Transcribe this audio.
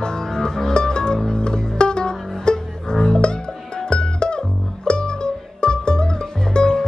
(no speech)